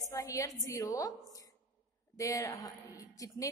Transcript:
Why here 0 there. जितने.